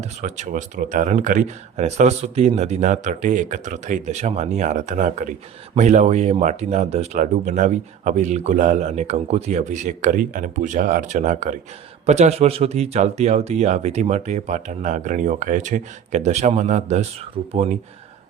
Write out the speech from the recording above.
સ્વચ્છ વસ્ત્રો ધારણ કરી અને સરસ્વતી નદીના તટે એકત્ર થઈ દશામાની આરાધના કરી. મહિલાઓએ માટીના 10 લાડુ બનાવી અબીલ, ગુલાલ અને કંકુથી અભિષેક કરી અને પૂજા અર્ચના કરી. 50 વર્ષોથી ચાલતી આવતી આ વિધિ માટે પાટણના અગ્રણીઓ કહે છે કે દશામાના 10 રૂપોની.